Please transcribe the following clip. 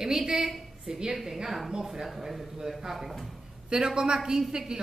Emite, se vierten a la atmósfera a través del tubo de escape, 0,15 kg.